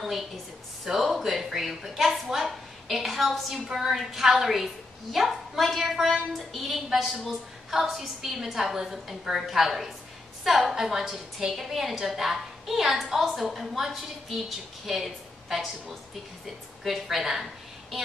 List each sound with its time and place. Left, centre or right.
0.8 s a woman's voice: centre